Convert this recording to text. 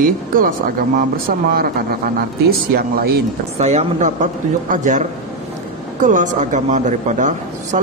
Kelas agama bersama rakan-rakan artis yang lain. Saya mendapat tunjuk ajar kelas agama daripada.